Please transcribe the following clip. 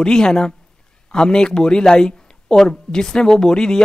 बोरी है ना, हमने एक बोरी लाई और जिसने वो बोरी दी है।